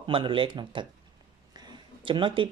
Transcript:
មិនរលាយក្នុងទឹក។ ចំណុចទី